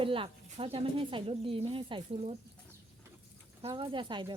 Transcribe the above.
เป็นหลักเขาจะไม่ให้ใส่รสดีไม่ให้ใส่ชูรส เขาก็จะใส่แบบ